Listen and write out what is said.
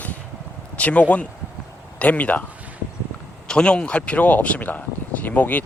지목은 됩니다. 전용할 필요가 없습니다. 지목이.